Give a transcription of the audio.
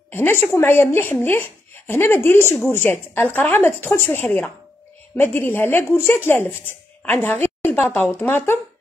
هنا شوفوا معايا مليح مليح، هنا ما ديريش ال courgette، القرعة ما تدخلش في الحريره، ما ديري لها لا courgette لا لفت، عندها غير البطاطا وطماطم.